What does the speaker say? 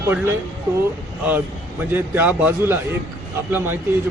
पडले तो म्हणजे त्या बाजूला एक आपला माहिती आहे.